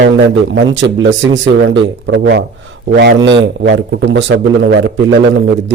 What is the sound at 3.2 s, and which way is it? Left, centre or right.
Speech, centre.